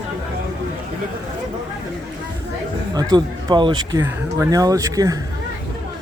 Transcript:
А тут палочки, вонялочки.